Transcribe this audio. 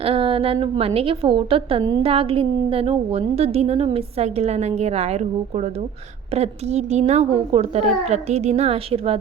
ನಾನು ಮನೆಗೆ ಫೋಟೋ ತಂದಾಗ್ಲಿಂದನೂ ಒಂದು ದಿನವೂ ಮಿಸ್ ಆಗಿಲ್ಲ ನನಗೆ ರಾಯರು ಹೂ ಕೊಡೋದು. ಪ್ರತಿದಿನ ಹೂ ಕೊಡ್ತಾರೆ, ಪ್ರತಿದಿನ ಆಶೀರ್ವಾದ.